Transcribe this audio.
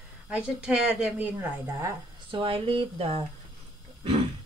I just tear them in like that. So I leave the